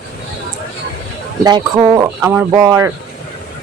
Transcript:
দেখো আমার বর।